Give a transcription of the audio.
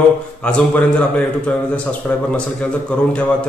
अजूनपर्यंत जर आपल्या युट्यूब चॅनल जर सबस्क्राईबर नसेल केलं तर करून ठेवा.